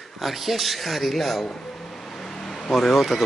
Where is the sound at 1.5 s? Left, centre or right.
Centre.